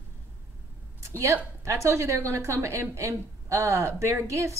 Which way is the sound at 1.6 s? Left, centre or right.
Right.